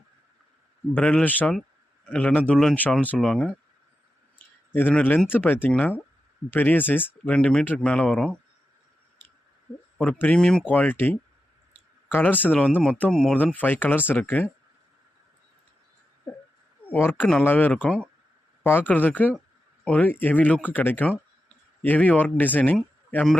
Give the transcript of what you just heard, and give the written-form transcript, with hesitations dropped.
Bridal shawl இல்லைன்னா துல்லன் ஷால்னு சொல்லுவாங்க. இதனுடைய லென்த்து பார்த்திங்கன்னா பெரிய சைஸ், 2 மீட்டருக்கு மேலே வரும். ஒரு premium quality. Colours இதில் வந்து மொத்தம் மோர் தென் 5 கலர்ஸ் இருக்குது. ஒர்க்கு நல்லாவே இருக்கும். பார்க்குறதுக்கு ஒரு ஹெவி லுக்கு கிடைக்கும். Heavy work designing.